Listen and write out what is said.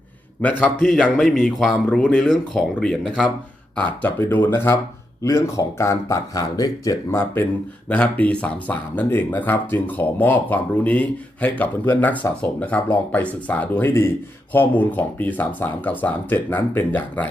นะครับที่ยังไม่มีความรู้ในเรื่องของเหรียญนะครับ อาจจะไปโดนนะครับ เรื่องของการตัดหางเลข 7 มาเป็นนะฮะปี 33 นั่นเองนะครับ จึงขอมอบความรู้นี้ให้กับเพื่อนๆนักสะสมนะครับ ลองไปศึกษาดูให้ดี ข้อมูลของปี 33 กับ 37 นั้นเป็นอย่างไร